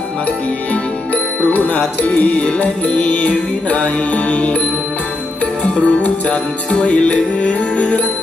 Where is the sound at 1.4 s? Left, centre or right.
Left.